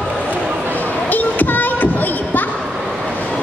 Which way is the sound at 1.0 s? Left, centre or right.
Left.